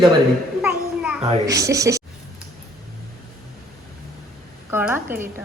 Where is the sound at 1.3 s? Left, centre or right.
Centre.